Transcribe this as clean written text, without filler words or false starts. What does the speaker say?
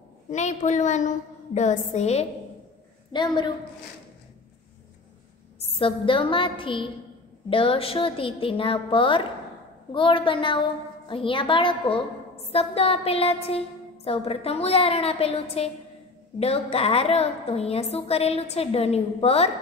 નહીં ભૂલવાનું. ડ સે ડમરું. શબ્દમાંથી ડ શોધી તેના પર ગોળ બનાવો. અહીંયા બાળકો શબ્દ આપેલા છે. સૌપ્રથમ ઉદાહરણ આપેલું છે ડકાર, તો અહીંયા શું કરેલું છે? ડની ઉપર.